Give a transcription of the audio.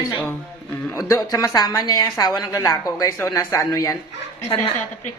Oh. Sama-sama niya yung asawa ng lalako, guys. So, nasa ano yan? Sa South Africa.